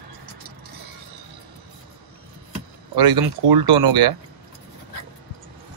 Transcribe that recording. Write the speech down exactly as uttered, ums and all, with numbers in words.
और एकदम cool tone हो गया है।